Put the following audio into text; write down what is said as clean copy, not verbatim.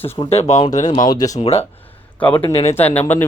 తీసుకుంటే బాగుంటుంది అనేది మా ఉద్దేశం కూడా. కాబట్టి నేనైతే ఆయన నెంబర్ని.